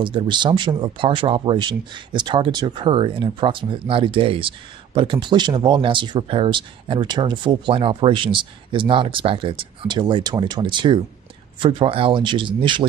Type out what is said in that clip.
The resumption of partial operation is targeted to occur in approximately 90 days, but completion of all necessary repairs and return to full plant operations is not expected until late 2022. Freeport LNG is initially